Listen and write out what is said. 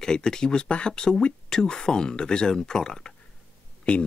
That he was perhaps a whit too fond of his own product. He